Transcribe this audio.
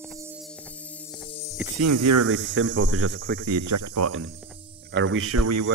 It seems eerily simple to just click the eject button. Are we sure we